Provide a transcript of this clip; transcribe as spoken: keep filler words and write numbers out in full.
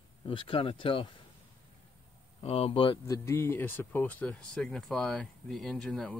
It was kind of tough. Uh, but the D is supposed to signify the engine that was.